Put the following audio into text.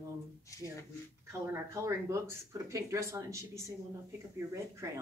You know, we color in our coloring books, put a pink dress on, and she'd be saying, well, now pick up your red crayon.